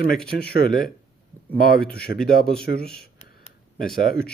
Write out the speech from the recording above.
Girmek için şöyle mavi tuşa bir daha basıyoruz. Mesela 3.